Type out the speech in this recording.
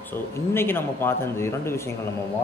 So இன்றைக்கி நம்ம பார்த்த இந்த இரண்டு விஷயங்கள் நம்ம.